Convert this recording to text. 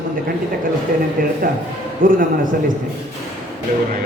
ಮುಂದೆ ಖಂಡಿತ ಕಲಿಸ್ತೇನೆ ಅಂತ ಹೇಳ್ತಾ ಗುರು ನಮನ ಸಲ್ಲಿಸ್ತೇನೆ.